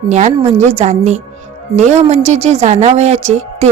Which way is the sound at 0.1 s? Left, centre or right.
Right.